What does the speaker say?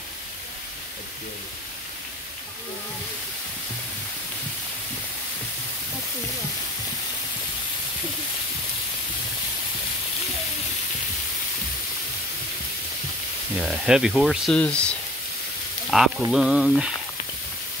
Yeah, heavy horses, Aqualung.